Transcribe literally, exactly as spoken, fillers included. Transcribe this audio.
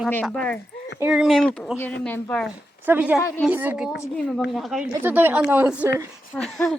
Remember. I remember. You remember. Sabi niya, Mizuguchi. Sige, mabangga kayo. Ito daw yung announcer.